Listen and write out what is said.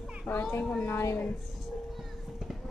Oh, I think I'm not even.